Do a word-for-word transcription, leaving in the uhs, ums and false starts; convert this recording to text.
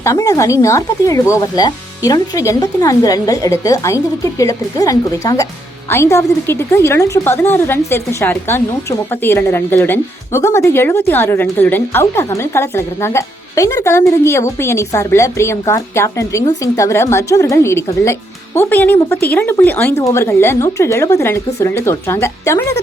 தமிழக அணி நாற்பத்தி ஏழு ஓவர்ல இருநூற்று எண்பத்தி நான்கு ரன்கள் எடுத்து ஐந்து விக்கெட் இழப்பிற்கு ரன் குவிச்சாங்க. ஐந்தாவது விக்கெட்டுக்கு இருநூற்று பதினாறு ரன் சேர்த்த ஷாருக் கான் நூற்று முப்பத்தி இரண்டு ரன்களுடன், முகமது எழுபத்தி ஆறு ரன்களுடன் அவுட் ஆகாமல் களத்தில் இருந்தாங்க. பின்னர் களமிறங்கிய ஊபி அணி சார்பில் பிரியம் கார்க், கேப்டன் ரிங்கு சிங் தவிர மற்றவர்கள் நீடிக்கவில்லை. ஊபி அணி முப்பத்தி இரண்டு புள்ளி ஐந்து ஓவர்கள்ல நூற்று எழுபது ரனுக்கு சுருண்டு தோற்றாங்க. தமிழக.